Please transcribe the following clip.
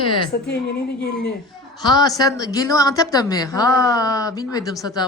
Satı yengenin de gelini. Ha, sen gelin Antep'ten mi? Ha, bilmedim zaten.